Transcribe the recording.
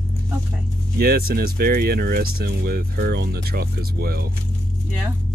Okay. Yes, and it's very interesting with her on the truck as well. Yeah?